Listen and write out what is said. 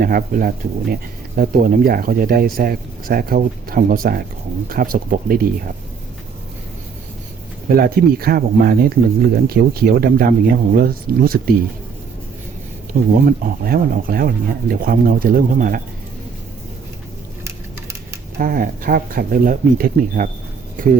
นะครับ เวลาถูเนี่ยแล้วตัวน้ำยาเขาจะได้แทรกเข้าทำความสะอาดของคราบสกปรกได้ดีครับ เวลาที่มีคราบออกมาเนี่ยเหลืองๆเขียวๆดำๆอย่างเงี้ยผมก็รู้สึกดี ผมว่ามันออกแล้วมันออกแล้วอะไรเงี้ยเดี๋ยวความเงาจะเริ่มเข้ามาแล้ว ถ้าคราบขัดเลอะๆมีเทคนิคครับ คือ